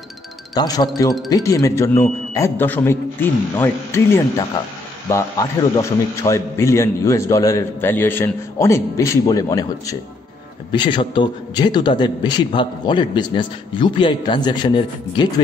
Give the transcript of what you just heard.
তা সত্ত্বেও পেটিএমের জন্য 1.39 ট্রিলিয়ন টাকা বা 18.6 বিলিয়ন ইউএস ডলারের ভ্যালুয়েশন অনেক বেশি বলে মনে হচ্ছে, বিশেষত যেহেতু তাদের বেশিরভাগ wallet business UPI ট্রানজ্যাকশনের gateway.